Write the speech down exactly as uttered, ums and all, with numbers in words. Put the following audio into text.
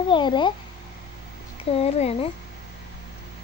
കയറുക കയറുകയാണ്.